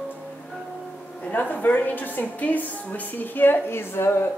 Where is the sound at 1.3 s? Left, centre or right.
Left.